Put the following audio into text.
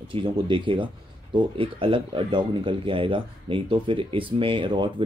चीज़ों को देखेगा तो एक अलग डॉग निकल के आएगा। नहीं तो फिर इसमें।